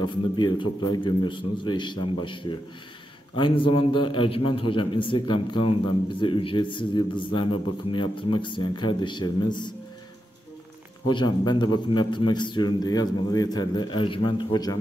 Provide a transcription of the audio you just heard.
Etrafında bir yere toprağa gömüyorsunuz ve işlem başlıyor. Aynı zamanda Ercüment Hocam Instagram kanalından bize ücretsiz yıldızname bakımı yaptırmak isteyen kardeşlerimiz, "Hocam ben de bakım yaptırmak istiyorum" diye yazmaları yeterli. Ercüment Hocam.